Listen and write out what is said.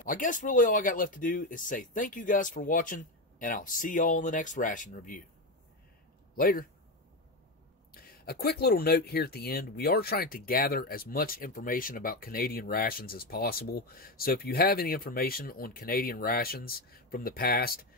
I guess really all I got left to do is say thank you guys for watching, and I'll see y'all in the next ration review. Later. A quick little note here at the end, we are trying to gather as much information about Canadian rations as possible, so if you have any information on Canadian rations from the past,